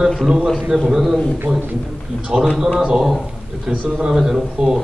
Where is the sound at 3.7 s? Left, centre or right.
Right.